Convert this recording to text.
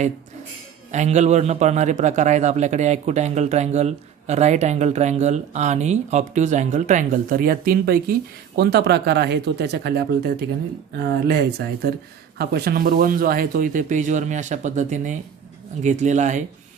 अँगलवरनं पडणारे प्रकार आहेत आपल्याकडे acute angle triangle, right angle triangle आणि obtuse angle triangle. तर या तीनपैकी कोणता प्रकार आहे तो त्याच्या खाली आपल्याला त्या ठिकाणी लिहायचा आहे. तर हा क्वेश्चन नंबर 1 जो आहे तो इथे पेजवर मी अशा पद्धतीने घेतलेला आहे.